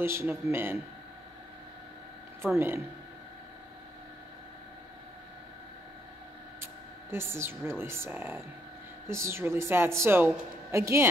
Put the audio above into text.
Of Men. For men. This is really sad. This is really sad. So again,